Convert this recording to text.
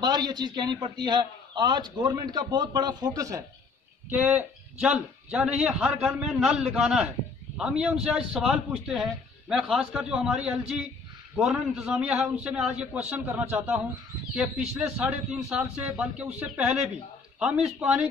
बार ये चीज़ कहनी पड़ती है। आज गवर्नमेंट का बहुत बड़ा फोकस है कि जल यानी हर घर में नल लगाना है। हम ये उनसे आज सवाल पूछते हैं, मैं खासकर जो हमारी LG government इंतज़ामिया है उनसे मैं आज ये क्वेश्चन करना चाहता हूँ कि पिछले 3.5 साल से बल्कि उससे पहले भी हम इस पानी।